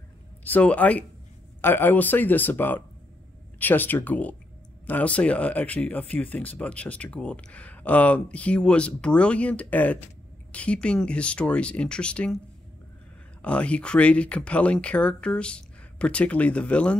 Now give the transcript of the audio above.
So I will say this about Chester Gould. I'll say actually a few things about Chester Gould. He was brilliant at keeping his stories interesting. He created compelling characters, particularly the villains.